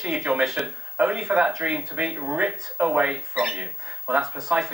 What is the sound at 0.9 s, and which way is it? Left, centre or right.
Speech, right.